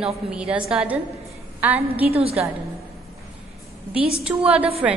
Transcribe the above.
Of Meera's garden and Geetu's garden. These two are the friends.